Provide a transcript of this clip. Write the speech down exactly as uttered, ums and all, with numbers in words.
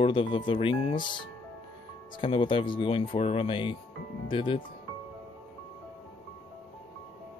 Lord of the Rings. It's kind of what I was going for when I did it.